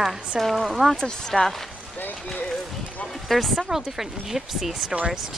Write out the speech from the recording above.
So lots of stuff. Thank you. There's several different gypsy stores.